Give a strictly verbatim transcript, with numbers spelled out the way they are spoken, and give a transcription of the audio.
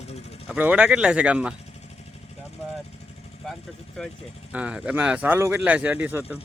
આપણે ઓડા કેટલા છે ગામમાં? ગામમાં પાંચસો છસો છે. હા, એમાં સાલું કેટલા છે? અઢીસો તો.